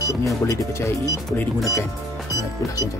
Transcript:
Maksudnya boleh dipercayai, boleh digunakan. Itulah saya.